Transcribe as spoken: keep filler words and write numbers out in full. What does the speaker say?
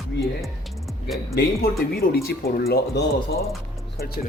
위에, 그러니까 main 폴대 위로 ridge pole을 넣, 넣어서 설치를.